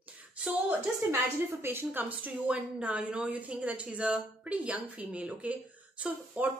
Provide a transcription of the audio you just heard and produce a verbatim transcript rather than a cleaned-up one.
So just imagine if a patient comes to you and uh, you know, you think that she's a pretty young female, okay? So